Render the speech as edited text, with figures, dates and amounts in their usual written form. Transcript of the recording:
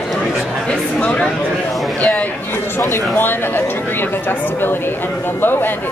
This motor, there's only one degree of adjustability, and the low end